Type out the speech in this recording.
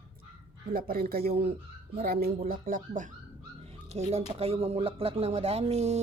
Wala pa rin kayong maraming bulaklak ba? Kailan pa kayo mamulaklak ng madami?